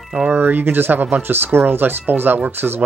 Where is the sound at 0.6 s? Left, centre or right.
Right.